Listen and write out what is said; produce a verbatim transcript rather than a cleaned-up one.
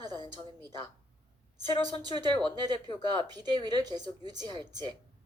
하다는 점입니다. 새로 선출될 원내대표가 비대위를 계속 유지할지,